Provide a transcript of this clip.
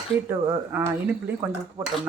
Sweet இனிப்புலேயும் கொஞ்சம் உப்பு போட்டோம்னா.